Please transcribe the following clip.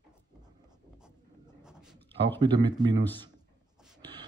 Auch wieder mit Minus.